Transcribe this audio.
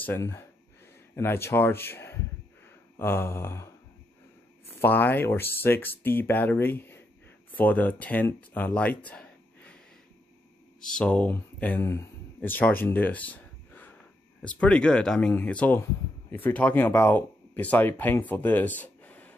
And I charge 5 or 6 D battery for the tent light. So, and it's charging this. It's pretty good. I mean, it's all, if you're talking about beside paying for this,